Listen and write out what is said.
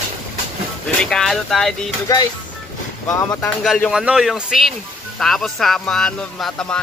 Delikado tayo dito, guys. Baka matanggal yung ano, yung scene. Tapos sa matamaan.